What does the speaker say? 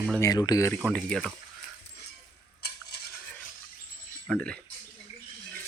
നമ്മൾ മേലോട്ട് കയറിക്കൊണ്ടിരിക്കുക കേട്ടോ. കണ്ടില്ലേ?